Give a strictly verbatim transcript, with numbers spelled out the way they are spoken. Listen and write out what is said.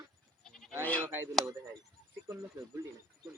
এই খাই দিল দেখাই। চিকন লোক বললি না।